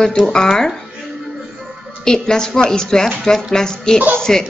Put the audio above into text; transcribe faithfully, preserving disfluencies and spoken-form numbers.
To R. eight plus four is twelve, twelve plus eight.